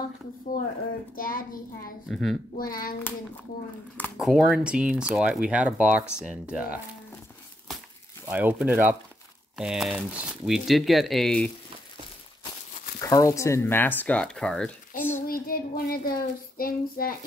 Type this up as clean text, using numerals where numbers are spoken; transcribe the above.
Before, or Daddy has, when I was in quarantine. Quarantine, so we had a box, and I opened it up, and we did get a Carlton mascot card. And we did one of those things that